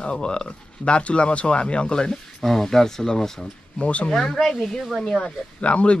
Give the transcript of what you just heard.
अब दार्चुलामा छौँ हामी अङ्कल होइन? दार्चुलामा छौँ। मौसम राम्रै भिडियो बन्यो हजुर। राम्रै।